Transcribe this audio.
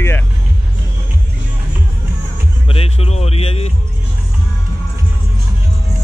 है। रेस शुरू हो रही है जी।